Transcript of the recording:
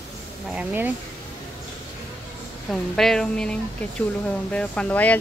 Vaya, miren. Sombreros, miren qué chulos los sombreros. Cuando vaya al